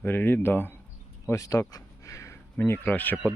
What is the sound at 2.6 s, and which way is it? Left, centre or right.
Speech, left.